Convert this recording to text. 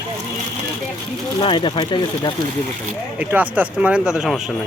না, এটা ফাইটা গেছে, এটা আপনার দিব কেন? একটু আস্তে আস্তে মারেন, তাতে সমস্যা নেই।